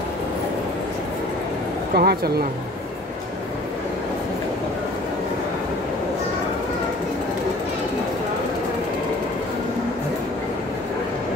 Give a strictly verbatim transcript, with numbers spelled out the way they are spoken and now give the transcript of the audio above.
कहाँ चलना है?